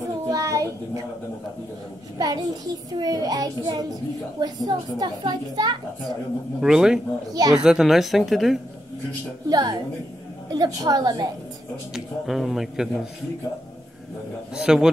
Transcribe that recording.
Like spread and he threw eggs and whistle, stuff like that. Really? Yeah. Was that a nice thing to do? No. In the parliament. Oh my goodness. So what